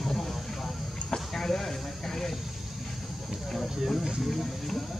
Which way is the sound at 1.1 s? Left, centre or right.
Centre.